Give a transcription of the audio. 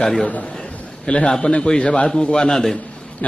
કાર્યો હતો. એટલે આપણને કોઈ હિસાબ હાથ મૂકવા ના દે.